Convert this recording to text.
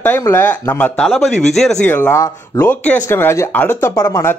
டைம்ல நம்ம தளபதி விஜய் ரசிகர்கள்லாம் லோகேஷ் கனகராஜ் அடுத்த படமான